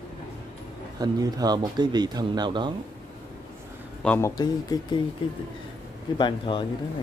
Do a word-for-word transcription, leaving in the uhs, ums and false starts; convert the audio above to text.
Hình như thờ một cái vị thần nào đó. Và một cái cái cái cái cái bàn thờ như thế này.